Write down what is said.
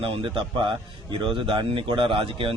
ఉంది తప్ప ఈ రోజు దాన్ని కూడా రాజకీయం.